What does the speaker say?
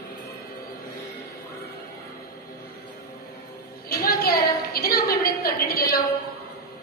നിങ്ങളൊക്കെ ആരാ? ഇതിനു മുമ്പ് ഇവിടെ കണ്ടിട്ടില്ലല്ലോ.